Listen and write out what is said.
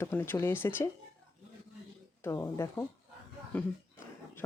ওখানে চলে এসেছে। তো দেখো।